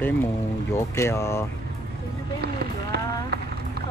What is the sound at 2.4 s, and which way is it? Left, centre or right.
Run, right.